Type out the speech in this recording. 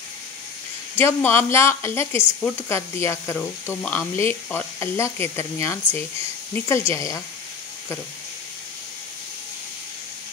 जब मामला अल्लाह के सुपुर्द कर दिया करो तो मामले और अल्लाह के दरमियान से निकल जाया करो।